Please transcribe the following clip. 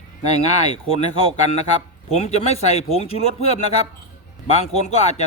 ง่ายๆ คนให้เข้ากันนะครับ ผมจะไม่ใส่ผงชูรสเพิ่มนะครับ บางคนก็อาจจะ